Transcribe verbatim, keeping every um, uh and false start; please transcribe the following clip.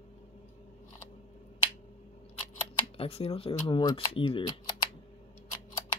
Actually, I don't think this one works either.